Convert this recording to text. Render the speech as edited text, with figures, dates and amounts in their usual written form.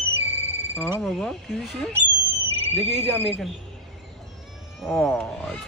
হ্যাঁ বাবা, কি হয়েছে? দেখি, এই যে আমি এখানে। ও।